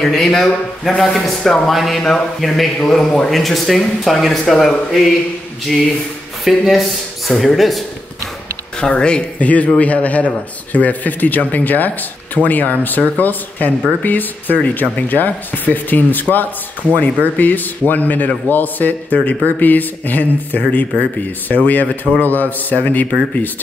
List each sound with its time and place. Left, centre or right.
0.0 s a man's voice: centre
6.4 s a man's voice: centre
8.7 s speech: centre; by 23.0 s left